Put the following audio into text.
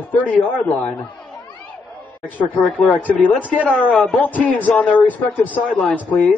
30-yard line. Extracurricular activity. Let's get our both teams on their respective sidelines, please.